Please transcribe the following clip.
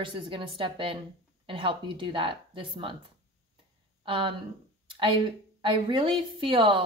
Is going to step in and help you do that this month. I really feel